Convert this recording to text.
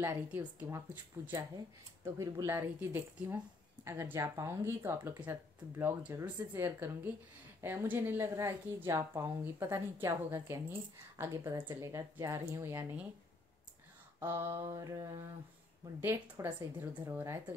बुला रही थी, उसके वहाँ कुछ पूजा है तो फिर बुला रही थी। देखती हूँ अगर जा पाऊँगी तो आप लोग के साथ ब्लॉग ज़रूर से शेयर करूँगी। मुझे नहीं लग रहा है कि जा पाऊँगी, पता नहीं क्या होगा क्या नहीं, आगे पता चलेगा जा रही हूँ या नहीं। और डेट थोड़ा सा इधर उधर हो रहा है तो।